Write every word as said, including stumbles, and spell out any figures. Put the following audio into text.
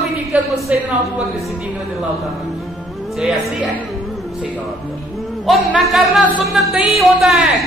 कदम सैयदना अबू बकर सिद्दीक रज़ियल्लाहु तआला से ऐसी है, सही जवाब। और न करना सुन्नत नहीं होता है।